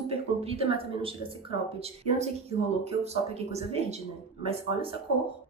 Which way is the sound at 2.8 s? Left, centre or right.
Right.